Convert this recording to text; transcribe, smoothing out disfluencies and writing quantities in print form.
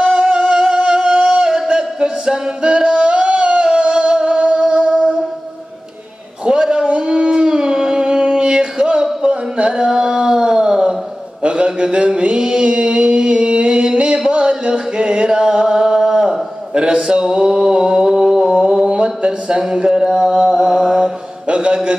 دک سندرا خوروم یې خپ نرا غږ د مینې بل خیرا رسوم تر سنګرا غږ.